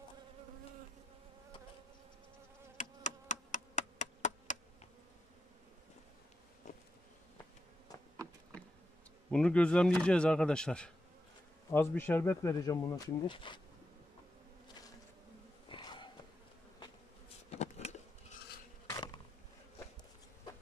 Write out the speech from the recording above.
Bunu gözlemleyeceğiz arkadaşlar. Az bir şerbet vereceğim buna şimdi.